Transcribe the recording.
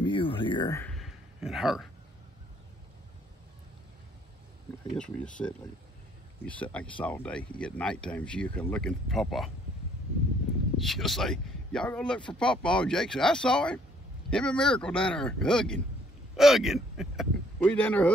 Mule here and her. I guess we just sit like it's all day. You get nighttime, she'll come looking for Papa. She'll say, y'all go look for Papa. Jake said, I saw him. Him and Miracle down there hugging, hugging. We down there.